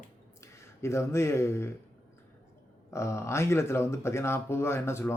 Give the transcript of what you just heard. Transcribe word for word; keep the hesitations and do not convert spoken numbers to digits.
இதை வந்து ஆங்கிலத்தில் வந்து பார்த்திங்கன்னா பொதுவாக என்ன சொல்லுவாங்க?